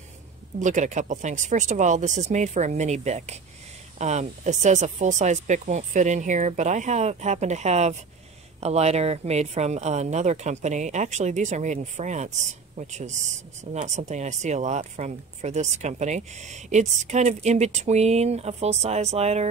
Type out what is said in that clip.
Look at a couple things. First of all, this is made for a mini Bic. It says a full-size Bic won't fit in here, but I happen to have a lighter made from another company. Actually, these are made in France, which is not something I see a lot for this company. It's kind of in between a full-size lighter.